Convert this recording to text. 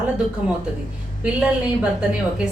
దుఃఖం అవుతుంది. పిల్లల్ని భర్తని ఒకే.